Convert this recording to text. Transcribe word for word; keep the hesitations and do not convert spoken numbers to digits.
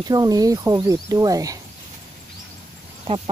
ช่วงนี้โควิดด้วย ถ้าไป